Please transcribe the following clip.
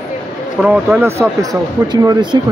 Pronto, olha só, pessoal. Continua de R$ 5.